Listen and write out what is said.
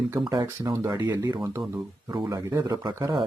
Income ಟ್ಯಾಕ್ಸಿನ ಒಂದು ಅಡಿಯಲ್ಲಿ ಇರುವಂತಹ ಒಂದು ರೂಲ್ ಆಗಿದೆ. ಅದರ ಪ್ರಕಾರ.